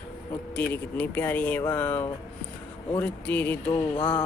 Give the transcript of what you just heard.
वो तेरी कितनी प्यारी है, वाह। और तेरी तो वाह।